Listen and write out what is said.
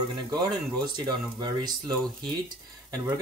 We're gonna go ahead and roast it on a very slow heat, and we're